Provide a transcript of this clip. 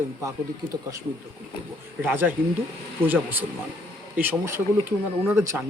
পাক অধিকৃত কাশ্মীর দখল করব, রাজা হিন্দু, প্রজা মুসলমান। এই সমস্যাগুলো কি ওনারা জানেন?